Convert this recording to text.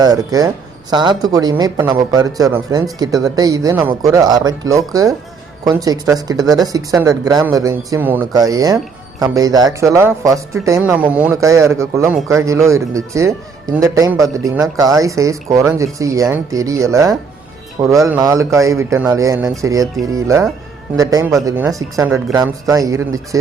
இருக்குது. சாத்துக்குடியுமே இப்போ நம்ம பறிச்சிடறோம் ஃப்ரெண்ட்ஸ். கிட்டத்தட்ட இது நமக்கு ஒரு அரை கிலோக்கு கொஞ்சம் எக்ஸ்ட்ரா, கிட்டத்தட்ட 600 கிராம் இருந்துச்சு 3 காய். நம்ம இது ஆக்சுவலாக ஃபஸ்ட்டு டைம் நம்ம 3 காயாக இருக்கக்குள்ளே 3/4 கிலோ இருந்துச்சு. இந்த டைம் பார்த்துட்டிங்கன்னா காய் சைஸ் குறைஞ்சிருச்சு, ஏன்னு தெரியலை. ஒருவேளை 4 காய் விட்டனாலேயே என்னன்னு சரியாக தெரியல. இந்த டைம் பார்த்துட்டிங்கன்னா 600 கிராம்ஸ் தான் இருந்துச்சு.